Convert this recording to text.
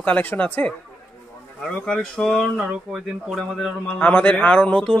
Collection আছে? আরো collection, আরো কয়েকদিন পরে আমাদের আরো মাল আমাদের আরো নতুন।